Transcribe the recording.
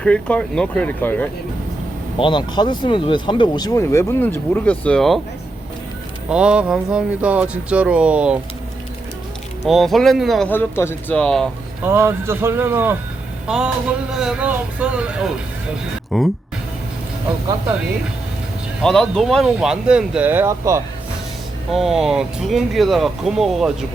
Credit card? No credit card, right? 아, 난 카드 쓰면 왜 350원이 왜 붙는지 모르겠어요. 아, 감사합니다, 진짜로. 어, 설레 누나가 사줬다, 진짜. 아, 진짜 설레나. 아, 설레 나 설레. 어, 응? 아, 깐따니? 아, 나도 너무 많이 먹으면 안 되는데. 아까 두 공기에다가 그거 먹어가지고.